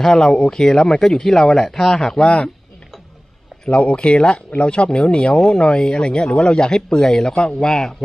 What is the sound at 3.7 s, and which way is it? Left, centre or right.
Speech, left.